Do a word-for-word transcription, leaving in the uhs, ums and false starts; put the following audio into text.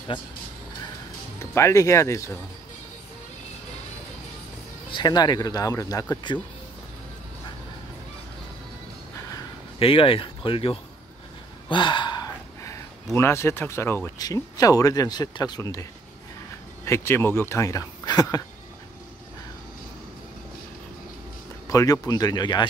또 빨리 해야 돼서 새날에 그래도 아무래도 낫겠죠. 여기가 벌교. 와, 문화세탁소라고 진짜 오래된 세탁소인데 백제 목욕탕이랑 벌교 분들은 여기 아시.